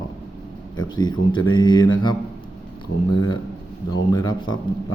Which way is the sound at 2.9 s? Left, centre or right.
Left.